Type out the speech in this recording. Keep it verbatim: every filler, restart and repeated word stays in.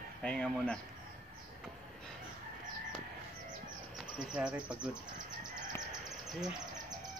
Pahinga muna. Si Shari pagod. Yeah.